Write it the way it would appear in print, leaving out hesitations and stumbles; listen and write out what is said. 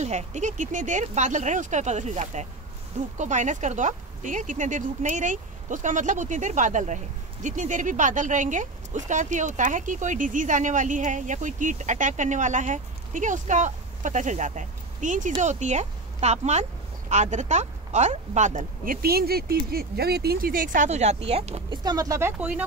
है, ठीक है, कितनी देर बादल रहे उसका पता चल जाता है। धूप को माइनस कर दो आप, ठीक है, कितने देर धूप नहीं रही तो उसका मतलब उतनी देर बादल रहे। जितनी देर भी बादल रहेंगे उसका अर्थ ये होता है कि कोई डिजीज आने वाली है या कोई कीट अटैक करने वाला है, ठीक है, उसका पता चल जाता है। तीन चीजें होती है, तापमान, आर्द्रता और बादल। ये तीन जब ये तीन चीजें एक साथ हो जाती है इसका मतलब है कोई ना।